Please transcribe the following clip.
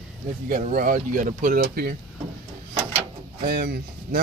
If you got a rod, you got to put it up here. And now.